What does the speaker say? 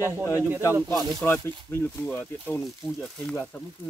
ខ្ញុំចង់បកទៅក្រោយវិញលោកគ្រូ ទាក់ទងនឹងពូជ KU50 គឺ